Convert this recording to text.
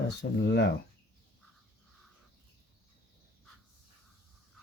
Sallallahu.